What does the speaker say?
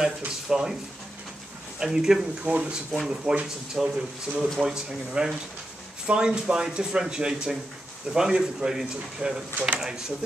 Plus 5, and you're given the coordinates of one of the points and told there are some other points hanging around. Find by differentiating the value of the gradient of the curve at the point A. So